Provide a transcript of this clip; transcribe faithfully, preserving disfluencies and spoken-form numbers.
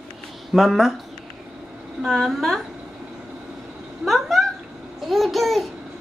Mama. Mama. Mama.